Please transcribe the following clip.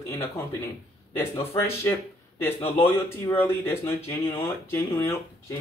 In the company. There's no friendship. There's no loyalty, really. There's no genuine.